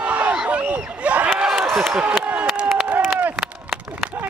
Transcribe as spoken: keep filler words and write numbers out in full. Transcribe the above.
Yes!